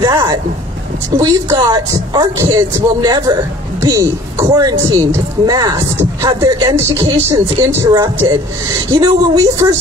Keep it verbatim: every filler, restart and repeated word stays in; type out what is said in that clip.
That we've got our kids will never be quarantined, masked, have their educations interrupted. You know, when we first